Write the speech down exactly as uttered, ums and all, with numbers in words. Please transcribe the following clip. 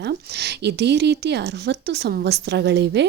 ಇದೇ ರೀತಿ ಅರವತ್ತು ಸಂವತ್ಸರಗಳಿವೆ.